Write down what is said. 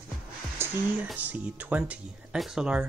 TC20 XLR